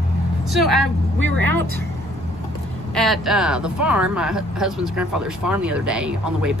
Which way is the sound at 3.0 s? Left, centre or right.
Centre.